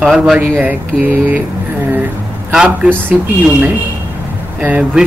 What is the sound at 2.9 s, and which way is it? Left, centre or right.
Speech, right.